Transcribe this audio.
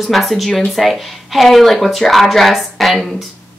Message you and say, hey, like, what's your address? And